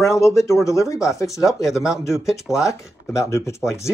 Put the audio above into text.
Around a little bit during delivery, but I fixed it up. We have the Mountain Dew Pitch Black, the Mountain Dew Pitch Black